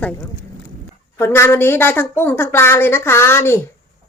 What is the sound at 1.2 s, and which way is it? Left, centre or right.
Speech, centre.